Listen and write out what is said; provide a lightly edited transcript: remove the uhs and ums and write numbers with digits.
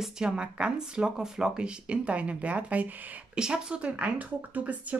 Bist hier mal ganz locker flockig in deinem Wert, weil ich habe so den Eindruck, du bist hier